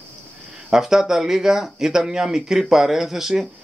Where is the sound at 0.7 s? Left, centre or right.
Centre.